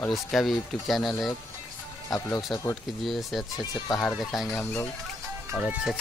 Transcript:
और इसका भी यूट्यूब चैनल है, आप लोग सपोर्ट कीजिए। इसे अच्छे अच्छे पहाड़ दिखाएंगे हम लोग और अच्छे।